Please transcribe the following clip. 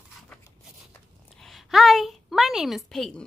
Hi, my name is Peyton,